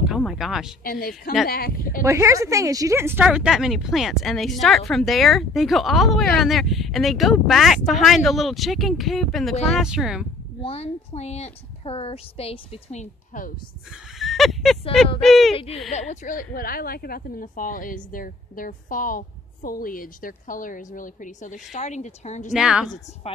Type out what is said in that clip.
Oh my gosh. And they've come back. And well, here's the thing is you didn't start with that many plants, and they start from there. They go all the way around there, and they go back behind the little chicken coop in the classroom. One plant per space between posts. So that's what they do. But what I like about them in the fall is their fall foliage, their color is really pretty. So they're starting to turn just now because it's